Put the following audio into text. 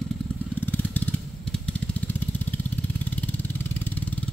(no speech)